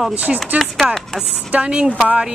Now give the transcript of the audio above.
She's just got a stunning body.